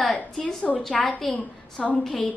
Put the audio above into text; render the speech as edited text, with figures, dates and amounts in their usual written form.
寄宿家庭送给。